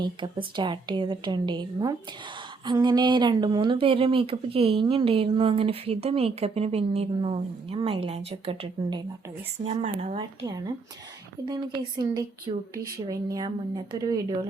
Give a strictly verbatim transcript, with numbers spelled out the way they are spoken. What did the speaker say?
Makeup start ചെയ്തിട്ടുണ്ടായിരുന്നു. അങ്ങനെ രണ്ട് മൂന്ന് പേരുടെ മേക്കപ്പ് കഴിഞ്ഞിട്ടുണ്ടായിരുന്നു. അങ്ങനെ ഫിദ മേക്കപ്പിന് പിന്നിരുന്നു. ഞാൻ മൈലാഞ്ചൊക്കെ ഇട്ടിട്ടുണ്ടായിരുന്നു കേട്ടോ ഗൈസ്. ഞാൻ മണവാട്ടിയാണ്. ഇതാണ് ഗൈസിന്റെ ക്യൂട്ടി ശിവന്യ. മുന്നത്തെ ഒരു വീഡിയോയിൽ.